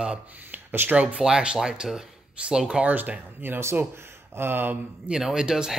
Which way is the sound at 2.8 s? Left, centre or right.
Right.